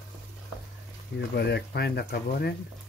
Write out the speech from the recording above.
این برای یک 5 دقیقه بانین.